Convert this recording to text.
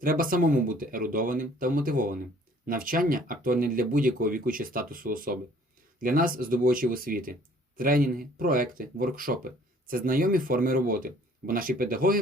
Треба самому бути ерудованим та вмотивованим. Навчання актуальне для будь-якого віку чи статусу особи. Для нас, здобувачів освіти, тренінги, проекти, воркшопи – це знайомі форми роботи, бо наші педагоги.